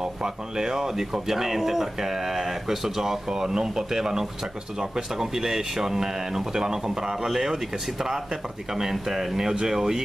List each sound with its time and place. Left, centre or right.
0.2 s speech: right